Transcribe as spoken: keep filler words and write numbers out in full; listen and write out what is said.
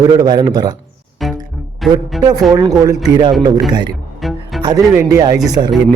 അവരോട് വരാൻ പറ. ഒറ്റ ഫോൺ കോളിൽ തീരാവുന്ന ഒരു കാര്യം. അതിനുവേണ്ടി I G sir എന്നെ.